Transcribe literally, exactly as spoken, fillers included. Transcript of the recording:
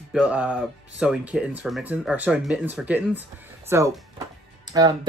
uh, sewing kittens for mittens, or sewing mittens for kittens. So um,